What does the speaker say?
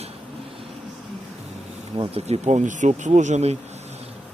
Ось такий повністю обслужений.